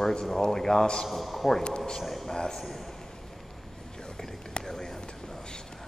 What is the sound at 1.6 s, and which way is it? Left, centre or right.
Speech, left.